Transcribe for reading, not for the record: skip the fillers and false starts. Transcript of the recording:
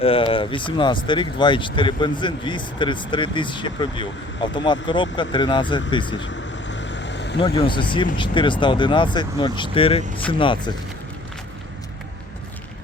18 рік, 2,4 бензин, 233 тисячі пробіг. Автомат, коробка, 13 тисяч. 097 411 04 17.